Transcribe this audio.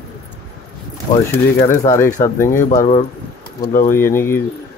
और इसीलिए कह रहे हैं सारे एक साथ देंगे, बार बार मतलब ये नहीं कि।